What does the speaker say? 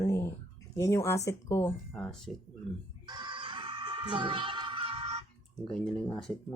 Eh. Yan yung asset ko. Asset. Ganyan lang yung asset mo.